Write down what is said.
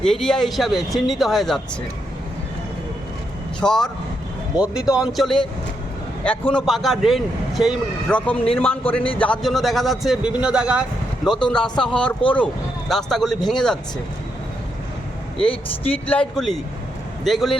Area হিসাবে চিহ্নিত হয়ে যাচ্ছে। শহর বর্ধিত অঞ্চলে এখনও পাকা ড্রেন সেই রকম নির্মাণ করেনি, যার জন্য দেখা যাচ্ছে বিভিন্ন জায়গায় নতুন রাস্তা হওয়ার পরও রাস্তাগুলি ভেঙে যাচ্ছে। এই স্ট্রিট লাইটগুলি যেগুলি।